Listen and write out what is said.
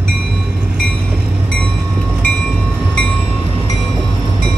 (no speech)